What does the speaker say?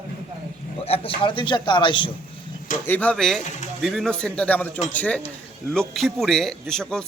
তো একটা 350, একটা 250। তো এইভাবে বিভিন্ন সেন্টারে আমাদের চলছে। লক্ষ্মীপুরে যে সকল